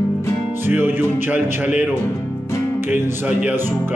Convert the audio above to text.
Se oye un chalchalero que ensaya su.